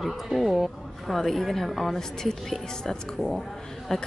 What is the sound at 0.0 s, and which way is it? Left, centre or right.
A woman's voice, centre.